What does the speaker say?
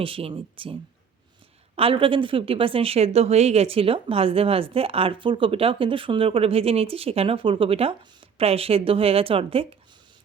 মিশিয়ে নিচ্ছি। আলুটা কিন্তু 50% সেদ্ধ হয়েই গেছিলো ভাজতে ভাজতে, আর ফুলকপিটাও কিন্তু সুন্দর করে ভেজে নিয়েছি, সেখানেও ফুলকপিটাও প্রায় সেদ্ধ হয়ে গেছে অর্ধেক।